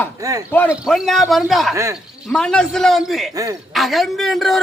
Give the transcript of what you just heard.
ஒரு பொண்ணா பிறந்தா மனசுல வந்து அகந்து என்ற ஒரு.